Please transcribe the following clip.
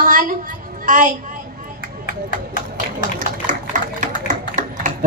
आए।